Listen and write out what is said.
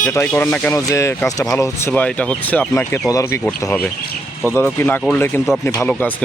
যেটাই করেন না কেন যে কাজটা ভালো হচ্ছে বা এটা হচ্ছে, আপনাকে তদারকি করতে হবে। তদারকি না করলে কিন্তু আপনি ভালো কাজ।